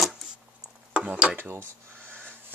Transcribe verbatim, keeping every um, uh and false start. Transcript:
Multi-tools.